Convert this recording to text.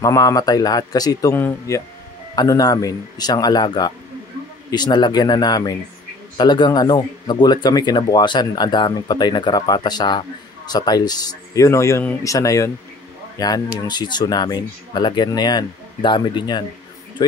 Mamamatay lahat. Kasi itong ano namin, isang alaga, is nalagyan na namin. Talagang ano, nagulat kami kinabukasan, ang daming patay na garapata sa tiles. Yun o, yung isa na yun. Yan, yung Shih Tzu namin. Nalagyan na yan. Dami din yan. So